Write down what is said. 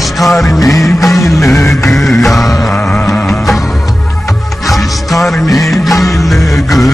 सिस्टारनि बिलोगोआ, सिस्टारनि बिलोगो।